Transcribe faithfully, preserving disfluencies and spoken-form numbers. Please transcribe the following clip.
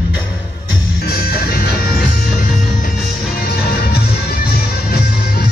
(no speech)